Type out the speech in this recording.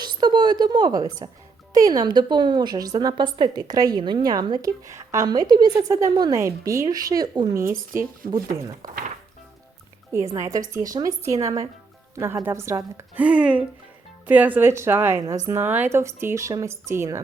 Ж з тобою домовилися. Ти нам допоможеш занапастити країну нямликів, а ми тобі за це дамо найбільший у місті будинок. І з найтовстішими стінами, нагадав зрадник. Ти, звичайно, з найтовстішими стінами.